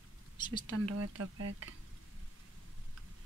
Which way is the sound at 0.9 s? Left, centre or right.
Right.